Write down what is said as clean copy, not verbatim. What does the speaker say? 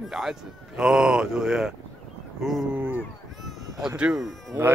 That's a Oh, yeah. Ooh. Oh, dude.